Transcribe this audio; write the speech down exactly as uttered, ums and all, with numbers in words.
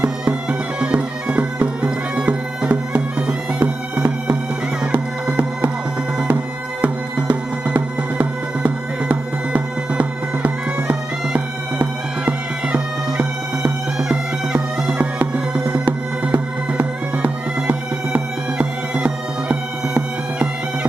(no speech)